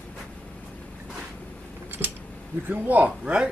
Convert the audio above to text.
You can walk, right?